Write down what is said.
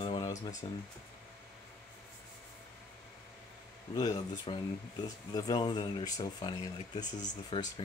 Another one I was missing. Really love this run. The villains in it are so funny. Like, this is the first appearance.